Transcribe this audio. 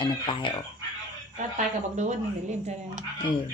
อันนั้นปลายออก ตัดปลายกับบักโดนนี่เล่มเท่านั้น เออ